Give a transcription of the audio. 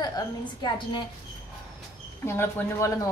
Means ക്യാറ്റിനെ ഞങ്ങൾ പൊന്നുപോലെ.